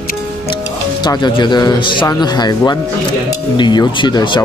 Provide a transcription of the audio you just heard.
大家觉得山海关旅游区的消